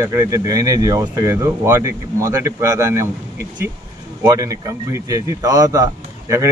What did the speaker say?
ఎక్కడైతే డ్రైనేజీ వ్యవస్థ లేదో వాటికి మొదటి ప్రాధాన్యం ఇచ్చి వాటిని కంప్లీట్ చేసి తర్వాత.